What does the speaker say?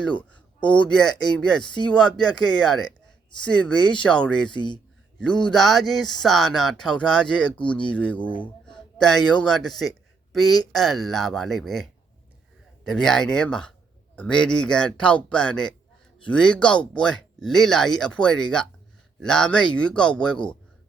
လို့အိုးပျက်အိမ်ပျက်စီးပွားပျက်ခဲ့ရတဲ့စစ်ဘေးရှောင်တွေဆီလူသားချင်းစာနာထောက်ထားခြင်းအကူအညီတွေကိုသံရုံးကတစ်ဆင့်ပေးအပ်လာပါလိမ့်မယ်။တပြိုင်တည်းမှာအမေရိကန်ထောက်ပံ့တဲ့ရွေးကောက်ပွဲလေ့လာရေးအဖွဲ့တွေကလာမယ့်ရွေးကောက်ပွဲကို